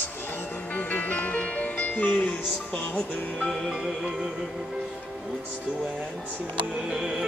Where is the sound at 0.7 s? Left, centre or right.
Left.